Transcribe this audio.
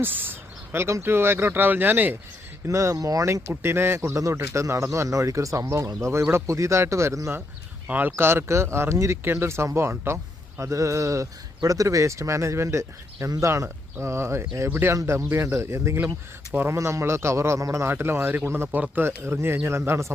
Welcome to Agro Travel. ഞാനേ ഇന്ന് morning കുട്ടീനെ കൊണ്ടുവന്ന് വിട്ടിട്ട് നടന്നു വന്ന വഴിക്കൊരു സംഭവം കണ്ടു. അപ്പോൾ ഇവിടെ പുതിയതായിട്ട് വരുന്ന ആൾക്കാർക്ക് അറിഞ്ഞിരിക്കേണ്ട ഒരു സംഭവമാണ് കേട്ടോ. അത് ഇവിടുത്തെ ഒരു വേസ്റ്റ് മാനേജ്മെൻറ്റ് എന്താണ്, എവിടെയാണ് ഡംപ് ചെയ്യേണ്ടത്, എന്തെങ്കിലും പുറമെ നമ്മൾ കവറോ നമ്മുടെ നാട്ടിലെ മാതിരി കൊണ്ടുവന്ന് പുറത്ത് എറിഞ്ഞു കഴിഞ്ഞാൽ എന്താണ്.